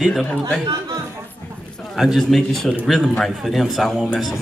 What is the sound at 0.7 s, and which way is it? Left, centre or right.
Speech, right.